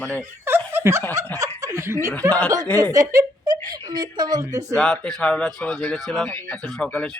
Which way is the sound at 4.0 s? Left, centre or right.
Right.